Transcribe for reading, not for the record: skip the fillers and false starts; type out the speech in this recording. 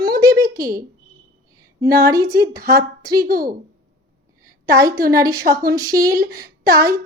দেবে কে? নারী যে ধাত্রী গো, তাই তো নারী সহনশীল, তাই।